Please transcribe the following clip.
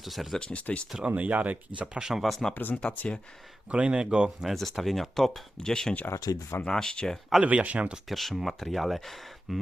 Serdecznie z tej strony Jarek i zapraszam Was na prezentację kolejnego zestawienia top 10, a raczej 12, ale wyjaśniałem to w pierwszym materiale.